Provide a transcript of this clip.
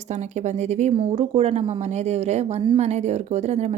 ದೇವಸ್ಥಾನಕ್ಕೆ ಬಂದಿದ್ದೀವಿ. ಮೂರು ಕೂಡ ನಮ್ಮ ಮನೆ ದೇವರೇ. ಒಂದು ಮನೆ ದೇವ್ರಿಗೆ ಹೋದರೆ ಅಂದರೆ.